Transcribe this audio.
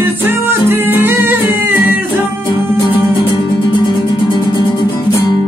Geçip otyrsyň.